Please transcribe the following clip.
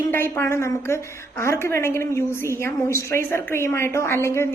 ടൈപ്പാണ്, നമുക്ക് ആർക്ക് വേണമെങ്കിലും യൂസ് ചെയ്യാം. മോയ്സ്ചറൈസർ ക്രീമായിട്ടോ അല്ലെങ്കിൽ